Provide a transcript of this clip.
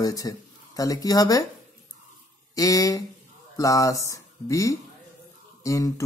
রয়েছে। তাহলে কি হবে? A plus B into.